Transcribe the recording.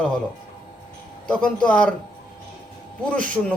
হলো, তখন তো আর পুরুষ শূন্য।